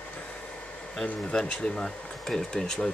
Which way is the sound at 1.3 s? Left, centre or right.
Centre.